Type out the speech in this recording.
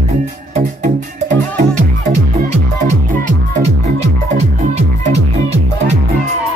(no speech)